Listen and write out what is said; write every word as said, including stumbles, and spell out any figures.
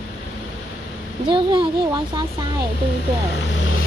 你在幼稚园还可以玩沙沙哎，对不对？